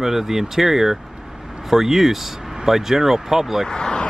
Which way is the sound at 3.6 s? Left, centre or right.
Left.